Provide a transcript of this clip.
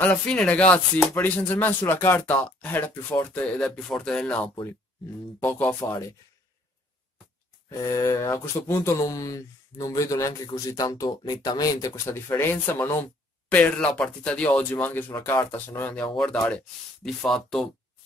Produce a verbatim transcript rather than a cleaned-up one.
Alla fine, ragazzi, il Paris Saint-Germain sulla carta era più forte ed è più forte del Napoli. Mm, poco a fare. Eh, a questo punto non, non vedo neanche così tanto nettamente questa differenza, ma non per la partita di oggi, ma anche sulla carta, se noi andiamo a guardare, di fatto.